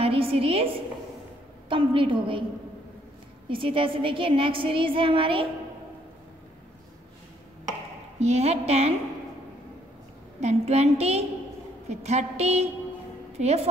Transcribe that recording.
हमारी series complete हो गई। इसी तरह से देखिए नेक्स्ट सीरीज है हमारी, ये है 10, then 20, फिर 30, फिर ये।